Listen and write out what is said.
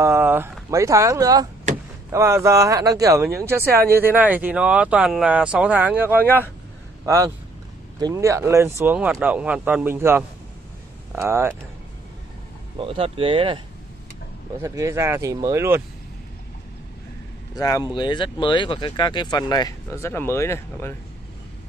Mấy tháng nữa. Mà giờ hạn đăng kiểm với những chiếc xe như thế này thì nó toàn là 6 tháng nha các bác nhá. Vâng, kính điện lên xuống hoạt động hoàn toàn bình thường. Đấy. Nội thất ghế này, nội thất ghế ra thì mới luôn. Ra một ghế rất mới và các cái phần này nó rất là mới này các bạn.